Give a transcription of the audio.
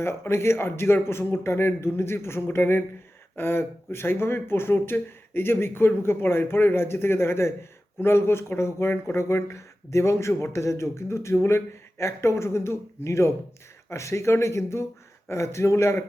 অনেকে আরজিকর প্রসঙ্গ টানেন, দুর্নীতির প্রসঙ্গ টানেন। স্বাভাবিকভাবেই প্রশ্ন উঠছে, এই যে বিক্ষোভের মুখে পড়া, এরপরে রাজ্য থেকে দেখা যায় কুণাল ঘোষ কটাক্ষ করেন, দেবাংশু ভট্টাচার্য, কিন্তু তৃণমূলের একটা অংশ কিন্তু নীরব। আর সেই কারণেই কিন্তু তৃণমূলে আর।